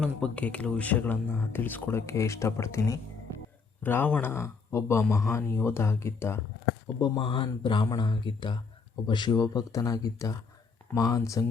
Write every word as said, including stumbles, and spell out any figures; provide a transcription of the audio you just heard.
ಬಗ್ಗೆ ಕೆಲವು ವಿಷಯಗಳನ್ನು ತಿಳಿಸ್ಕೊಡೋಕ್ಕೆ ಇಷ್ಟಪಡ್ತೀನಿ. ರಾವಣ ಒಬ್ಬ ಮಹಾನ್ ಯೋಧ ಆಗಿದ್ದ, ಒಬ್ಬ ಮಹಾನ್ ಬ್ರಾಹ್ಮಣ ಆಗಿದ್ದ, ಒಬ್ಬ ಶಿವಭಕ್ತನಾಗಿದ್ದ, ಮಹಾನ್.